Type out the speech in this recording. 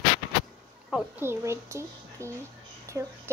Okay, ready? 3, 2,